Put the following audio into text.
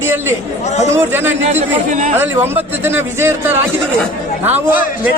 13 ಜನ ನಿಂತಿದ್ವಿ, ಅದರಲ್ಲಿ 9 ಜನ ವಿಜೇತರಾಗಿದ್ದೀವಿ ನಾವು.